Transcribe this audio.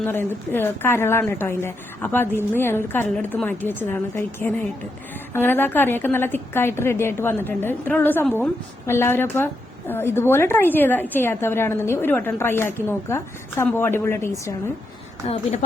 എന്ന് പറയുന്നത് കരളാണ് കേട്ടോ അതിന്റെ. അപ്പോൾ അതിൽ നിന്ന് ഞാനൊരു കരളെടുത്ത് മാറ്റി വെച്ചതാണ് കഴിക്കാനായിട്ട്. അങ്ങനെ അത് ആ കറിയൊക്കെ നല്ല തിക്കായിട്ട് റെഡിയായിട്ട് വന്നിട്ടുണ്ട്. ഇത്രയുള്ളൂ സംഭവം. എല്ലാവരും അപ്പോൾ ഇതുപോലെ ട്രൈ ചെയ്യാത്തവരാണെന്നുണ്ടെങ്കിൽ ഒരു വട്ടം ട്രൈ ആക്കി നോക്കുക. സംഭവം അടിപൊളി ടേസ്റ്റാണ്. പിന്നെ.